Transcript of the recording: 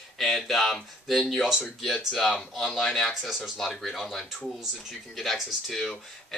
And then you also get online access. There's a lot of great online tools that you can get access to.